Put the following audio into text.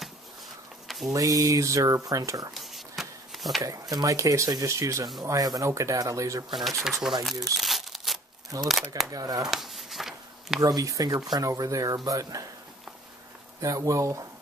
Laser printer. Okay, in my case I just use I have an Okidata laser printer, so that's what I use. And it looks like I got a grubby fingerprint over there, but that will